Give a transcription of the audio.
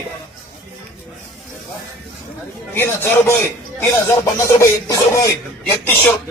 3000 रुपये, 3050 रुपये, 31 रुपये, 3100.